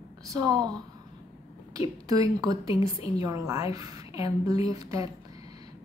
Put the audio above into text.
So keep doing good things in your life and believe that.